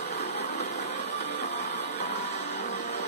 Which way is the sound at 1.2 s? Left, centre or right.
Left.